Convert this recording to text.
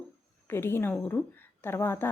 పెరిగిన ఊరు. తర్వాత.